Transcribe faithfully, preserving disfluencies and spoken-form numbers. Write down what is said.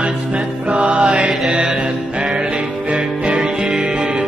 Mit Freude, herrlich wird er.